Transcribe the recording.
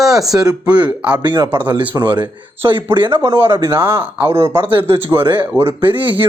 செருப்பு அப்படிங்கிற படத்தை ரிலீஸ் பண்ணுவார். ஸோ இப்படி என்ன பண்ணுவார் அப்படின்னா, அவர் ஒரு படத்தை எடுத்து வச்சுக்குவார். ஒரு பெரிய ஹீரோ.